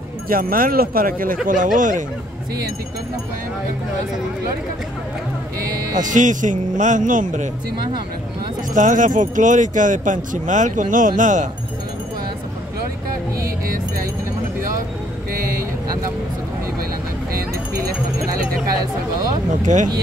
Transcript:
Llamarlos para que les colaboren. Sí, en TikTok nos pueden ver como Danza Folclórica. Así, sin más nombre. Sin más nombre, como Danza Folclórica. Danza Folclórica de Panchimalco, no, nada. Solo el grupo de Danza Folclórica y ahí tenemos los videos que andamos nosotros ahí bailando en desfiles patronales de acá de El Salvador. Okay. Y